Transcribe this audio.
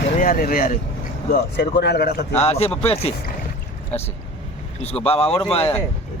26, 26. ఇదో చెరుకు 4 అడిసి 30 అరిసి అరిసి చూసుకో బాబా కూడా.